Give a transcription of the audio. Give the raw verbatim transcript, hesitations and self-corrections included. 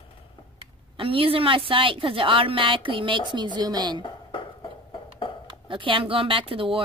I'm using my sight because it automatically makes me zoom in. Okay, I'm going back to the war.